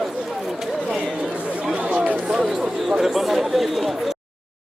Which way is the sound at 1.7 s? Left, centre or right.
Right.